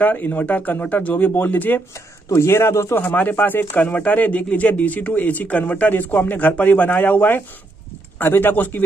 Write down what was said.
Inverter converter जो भी बोल लीजिए। तो ये रहा दोस्तों हमारे पास एक कन्वर्टर है, देख लीजिए DC to AC converter, इसको हमने घर पर ही बनाया हुआ है। अभी तक उसकी।